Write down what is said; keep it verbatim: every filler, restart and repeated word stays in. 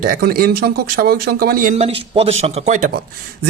এখন এন সংখ্যক স্বাভাবিক সংখ্যা মানে এন মানে পদের সংখ্যা, কয়টা পদ?